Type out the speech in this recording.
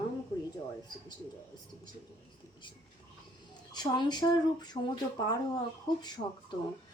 করি। জয় শ্রীকৃষ্ণ, জয় শ্রীকৃষ্ণ, জয় শ্রীকৃষ্ণ। সংসার রূপ সমুদ্র পার হওয়া খুব শক্ত।